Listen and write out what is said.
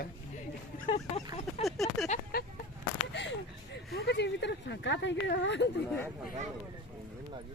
ମୁଁ କହୁଛି ଏ ଭିତରେ ଫାଙ୍କା ଥାଇକି। ନା, ଫାଙ୍କା ନାହିଁ, ଇଞ୍ଜିନ୍ ଲାଗି।